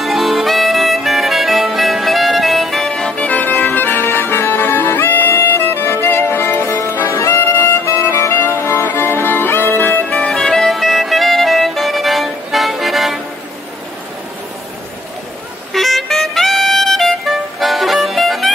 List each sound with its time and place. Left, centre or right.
0.0 s music: centre; by 7.2 s left
7.2 s music: left
7.4 s music: left
7.8 s music: left; by 13.2 s centre
15.7 s music: centre